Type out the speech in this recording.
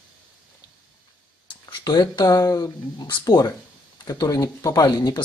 Что это споры, которые не попали.